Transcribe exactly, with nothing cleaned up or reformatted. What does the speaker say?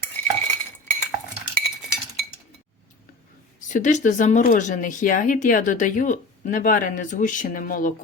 Сюди ж до заморожених ягід я додаю неварене згущене молоко.